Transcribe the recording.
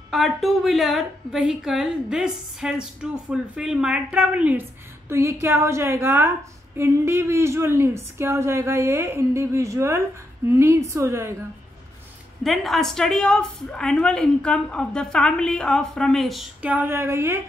A two wheeler vehicle, this helps to fulfil my travel needs. तो ये क्या हो जाएगा? Individual needs. क्या हो जाएगा ये? इंडिविजुअल नीड्स हो जाएगा। Then a study of annual income of the family of Ramesh, क्या हो जाएगा ये?